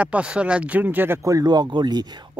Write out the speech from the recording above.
Posso raggiungere quel luogo lì.